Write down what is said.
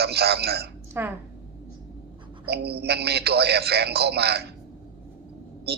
33นะ ค่ะ มันมีตัวแอบแฝงเข้ามา มี